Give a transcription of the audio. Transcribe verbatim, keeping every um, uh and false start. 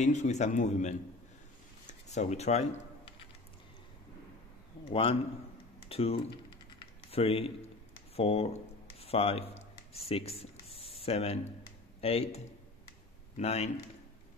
With a movement. So we try. One, two, three, four, five, six, seven, eight, nine.